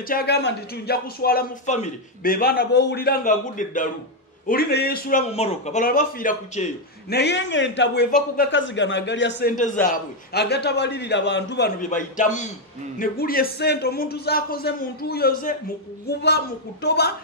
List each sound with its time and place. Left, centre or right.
0.0 s a man's voice: left